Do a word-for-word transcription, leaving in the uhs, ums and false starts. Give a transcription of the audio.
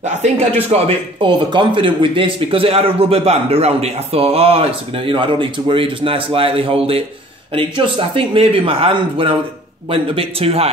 I think I just got a bit overconfident with this because it had a rubber band around it. I thought, oh, it's gonna, you know, I don't need to worry, just nice lightly hold it. And it just, I think maybe my hand, when I went a bit too high,